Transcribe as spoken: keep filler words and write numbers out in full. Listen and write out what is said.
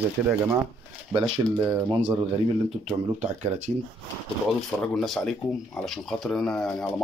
زي كده يا جماعة. بلاش المنظر الغريب اللي انتوا بتعملوه بتاع الكراتين وتقعدوا تفرجوا الناس عليكم، علشان خاطر أنا يعني على.